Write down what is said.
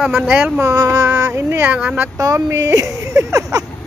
Paman Elmo, ini yang anak Tommy.